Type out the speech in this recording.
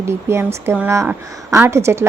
DPM સ્કૂલના 8 જેટલા.